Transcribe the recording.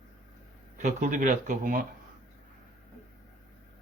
Takıldı biraz kafama.